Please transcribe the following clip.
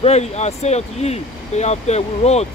Verily I say unto you, they have their reward.